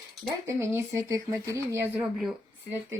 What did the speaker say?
Дайте мені святих матерів, я зроблю святих.